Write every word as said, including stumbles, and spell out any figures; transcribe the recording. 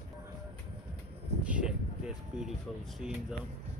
Check this beautiful scenes out.